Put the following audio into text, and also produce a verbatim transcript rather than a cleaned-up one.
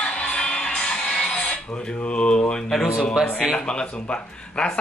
Waduh, Aduh, sumpah sih. Enak banget sumpah. Rasa.